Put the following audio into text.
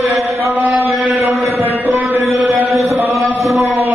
ఎక్కడా లేనటువంటి petrol diesel ban చేసి మన రాష్ట్రంలో.